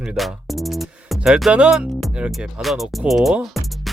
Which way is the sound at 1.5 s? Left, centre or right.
Right.